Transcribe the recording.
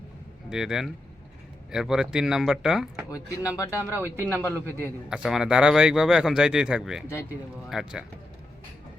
দিয়ে দেন। এরপরে 3 নাম্বারটা। ওই 3 নাম্বারটা আমরা ওই 3 নাম্বার লুপে দিয়ে দেবো। আচ্ছা, মানে ধারাবাহিকভাবে এখন যাইতেই থাকবে। যাইতে দেবো। আচ্ছা।